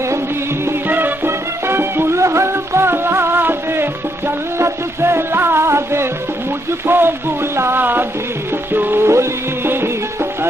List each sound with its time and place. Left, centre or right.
0.8 s music: right
6.9 s speech: right
8.7 s music: right